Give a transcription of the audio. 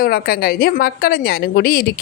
ഉറക്കം കഴിഞ്ഞ് മക്കളും ഞാനും കൂടി ഇരിക്കും.